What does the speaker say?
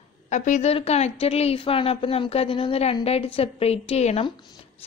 അപ്പോൾ ഇതൊരു കണക്റ്റഡ് ലീഫാണ്. അപ്പോൾ നമുക്ക് അതിനൊന്ന് രണ്ടായിട്ട് സെപ്പറേറ്റ് ചെയ്യണം.